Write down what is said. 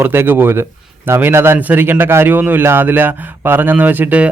പുറത്തേക്ക് പോയത്. നവീൻ അതനുസരിക്കേണ്ട കാര്യമൊന്നുമില്ല. ആദില പറഞ്ഞെന്ന് വെച്ചിട്ട്.